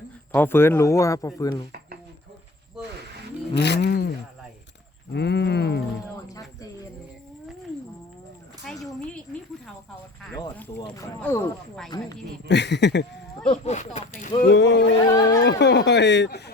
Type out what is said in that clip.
พอฟื้นรู้ครับพอฟื้นรู้ ยูทูบเบอร์มี อืม อะไร อืม โอ้ชัดเจน ใครอยู่มีผู้เฒ่าเขาถาม รอดตัวไป ไปที่นี่ ตอบไป โอ้ย